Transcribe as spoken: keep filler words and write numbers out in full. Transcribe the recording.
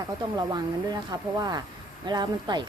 ก็ต้องระวังกันด้วยนะคะ เพราะว่าเวลามันไต่